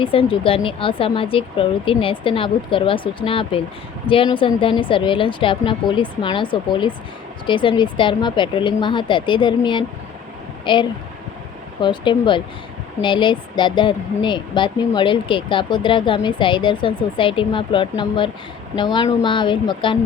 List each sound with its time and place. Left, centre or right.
0.0 s speech: left